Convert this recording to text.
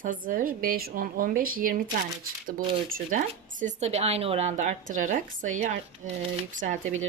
Hazır. 5, 10, 15, 20 tane çıktı bu ölçüden. Siz tabi aynı oranda arttırarak sayıyı yükseltebilirsiniz.